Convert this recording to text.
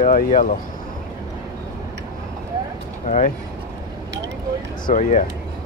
Yellow. All right. So yeah.